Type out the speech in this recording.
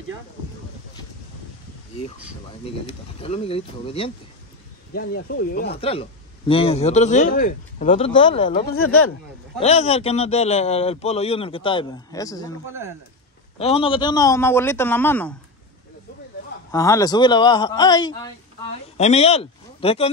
Hijo, se va Miguelito. Tráelo, Miguelito, obediente. Ya ni el suyo, vamos a traerlo. Bien, ese otro sí. El otro es de él, el otro sí es de él. Ese es el que no es de él, el Polo Junior que está ahí. Ese sí. Es uno que tiene una bolita en la mano. Ajá, le sube y la baja. ¡Ay! ¡Ay, Miguel! Entonces que